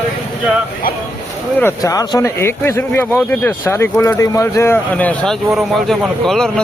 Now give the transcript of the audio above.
મિત્રો, 421 રૂપિયા ભાવ થયો છે. સારી ક્વોલિટી માલ છે અને સાઈઝ વાળો માલ છે, પણ કલર.